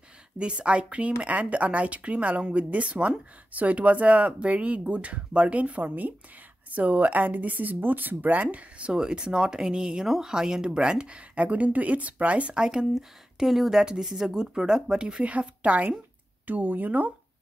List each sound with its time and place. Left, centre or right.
0.4 s speech: right
8.9 s speech: right
12.5 s speech: right
12.9 s speech: centre
15.2 s speech: right
16.4 s speech: right